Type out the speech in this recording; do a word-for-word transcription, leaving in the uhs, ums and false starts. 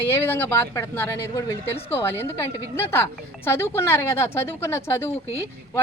ఏ విధంగా బాధ పెడుతున్నారు అనేది కూడా వీళ్ళు తెలుసుకోవాలి. ఎందుకంటే విఘ్నత, చదువుకున్నారు కదా, చదువుకున్న చదువుకి.